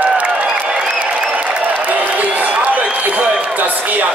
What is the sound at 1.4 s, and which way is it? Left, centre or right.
Applause, right.